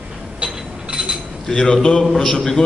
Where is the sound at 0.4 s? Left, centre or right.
Right.